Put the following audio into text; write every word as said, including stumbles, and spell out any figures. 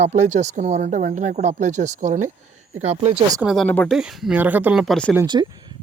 Apply చేసుకునే వారంటే వెంటనే కూడా అప్లై చేసుకోవాలని. ఇక అప్లై చేసుకునే దాన్ని బట్టి మీ అర్హతలను పరిశీలించి.